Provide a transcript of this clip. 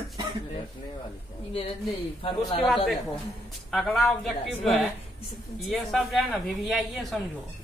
उसके बाद देखो अगला ऑब्जेक्टिव जो है, ये सब जो है ना VVI समझो।